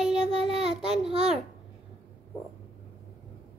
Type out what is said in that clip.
فلا تنهر.